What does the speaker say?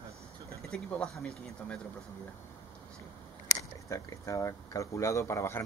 Este equipo baja a 1500 metros en profundidad. Sí. Está calculado para bajar.